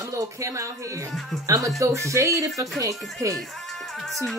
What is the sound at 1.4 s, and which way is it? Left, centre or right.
Speech, right.